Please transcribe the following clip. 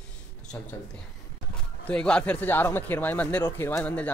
तो चलते हैं। तो एक बार फिर से जा रहा हूँ मैं खेरमाई मंदिर, और खेरमाई मंदिर।